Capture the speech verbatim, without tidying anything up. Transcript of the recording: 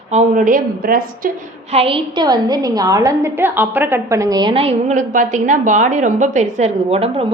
அவங்களுடைய பிரஸ்ட் ஹைட்டை வந்து நீங்கள் அளந்துட்டு அப்புறம் கட் பண்ணுங்கள். ஏன்னா இவங்களுக்கு பார்த்தீங்கன்னா பாடி ரொம்ப பெருசாக இருக்குது, உடம்பு ரொம்ப.